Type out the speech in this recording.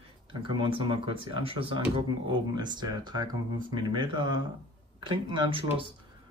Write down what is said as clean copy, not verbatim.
Dann können wir uns nochmal kurz die Anschlüsse angucken. Oben ist der 3,5 mm Klinkenanschluss.